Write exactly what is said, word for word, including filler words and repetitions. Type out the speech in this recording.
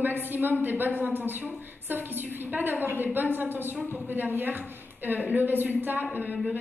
Maximum des bonnes intentions, sauf qu'il ne suffit pas d'avoir des bonnes intentions pour que derrière euh, le résultat, euh, le